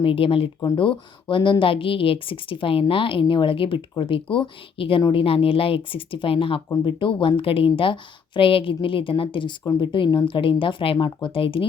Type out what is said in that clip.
ಮೀಡಿಯಮಲ್ಲಿ ಇಟ್ಕೊಂಡು ಒಂದೊಂದಾಗಿ ಎಗ್ 65ನ್ನು ಎಣ್ಣೆ ಒಳಗೆ ಬಿಟ್ಕೊಳ್ಬೇಕು. ಈಗ ನೋಡಿ, ನಾನೆಲ್ಲ ಎಗ್ 65ನ ಹಾಕ್ಕೊಂಡ್ಬಿಟ್ಟು ಒಂದು ಕಡೆಯಿಂದ ಫ್ರೈ ಆಗಿದ್ಮೇಲೆ ಇದನ್ನು ತಿರುಗಿಸ್ಕೊಂಡ್ಬಿಟ್ಟು ಇನ್ನೊಂದು ಕಡೆಯಿಂದ ಫ್ರೈ ಮಾಡ್ಕೋತಾ ಇದ್ದೀನಿ.